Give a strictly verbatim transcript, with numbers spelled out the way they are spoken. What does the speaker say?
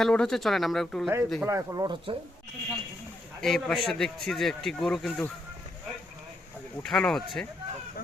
Load হচ্ছে, চলেন আমরা একটু দেখি। এই খোলা এখন লোড হচ্ছে। এই পাশে দেখছি যে একটি গরু কিন্তু উঠানো হচ্ছে।